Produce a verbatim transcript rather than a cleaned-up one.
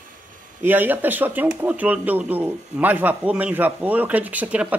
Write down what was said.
E aí a pessoa tem um controle do, do mais vapor, menos vapor. Eu acredito que isso aqui era para